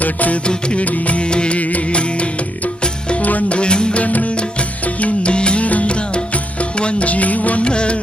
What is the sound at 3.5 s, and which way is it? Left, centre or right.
Music, left.